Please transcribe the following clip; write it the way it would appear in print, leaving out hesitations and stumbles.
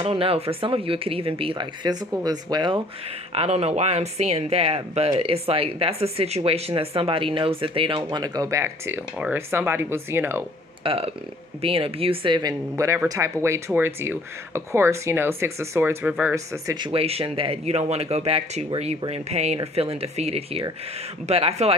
Don't know. For some of you, it could even be like physical as well. I don't know why I'm seeing that, but it's like that's a situation that somebody knows that they don't want to go back to. Or if somebody was, you know, being abusive in whatever type of way towards you, of course, you know, Six of Swords reverse, a situation that you don't want to go back to where you were in pain or feeling defeated here. But I feel like